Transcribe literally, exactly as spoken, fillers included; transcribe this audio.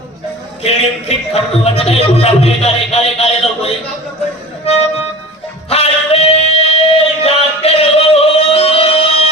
खिरडीम खिट खडून वाटत काही खोटा काळे काळे काळे लवकर. हाय.